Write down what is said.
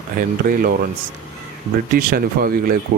Henry Lawrence British അനുഭാവികളെ.